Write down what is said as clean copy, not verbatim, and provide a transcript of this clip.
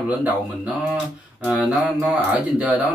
Lên đầu mình nó ở trên chơi đó.